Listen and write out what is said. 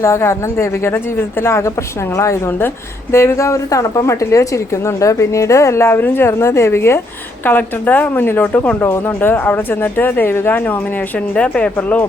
കാരണം ദേവികയുടെ ജീവിതത്തിൽ ആകെ പ്രശ്നങ്ങളായതുകൊണ്ട് ദേവിക ഒരു തണുപ്പ മട്ടിൽ ചിരിക്കുന്നുണ്ട്. പിന്നീട് എല്ലാവരും ചേർന്ന് ദേവികയെ കളക്ടറുടെ മുന്നിലോട്ട് കൊണ്ടുപോകുന്നുണ്ട്. അവിടെ ചെന്നിട്ട് ദേവിക നോമിനേഷന്റെ പേപ്പറിൽ